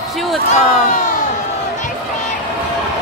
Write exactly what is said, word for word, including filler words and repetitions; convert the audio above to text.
Shoot, oh.